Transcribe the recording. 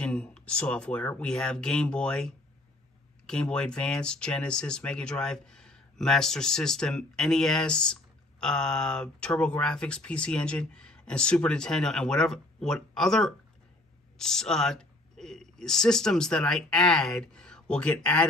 Software. We have Game Boy, Game Boy Advance, Genesis, Mega Drive, Master System, NES, TurboGrafx, PC Engine, and Super Nintendo, and what other systems that I add will get added.